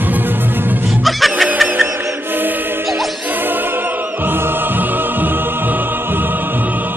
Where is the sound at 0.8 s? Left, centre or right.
Centre.